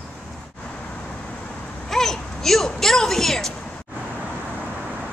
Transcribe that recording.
Hey, you, get over here!